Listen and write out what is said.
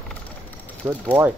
Good boy.